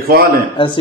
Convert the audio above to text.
Hvalin.